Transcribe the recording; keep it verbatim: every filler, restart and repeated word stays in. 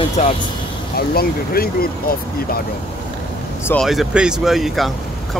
Along the ring road of Ibadan. So it's a place where you can come.